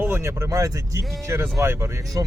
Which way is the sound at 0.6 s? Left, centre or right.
Right.